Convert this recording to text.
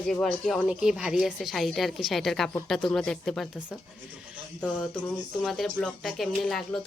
যাবো আর কি, অনেকেই ভারী আছে শাড়িটা আর কি, শাড়িটার কাপড়টা তোমরা দেখতে পারতেছো। তো তোমাদের ব্লগটা কেমনে লাগলো?